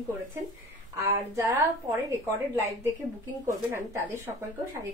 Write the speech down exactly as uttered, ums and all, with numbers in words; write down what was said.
করেছেন। আর যারা পরে রেকর্ডেড লাইভ দেখে বুকিং করবেন, আমি তাদের সকলকেও শাড়ি।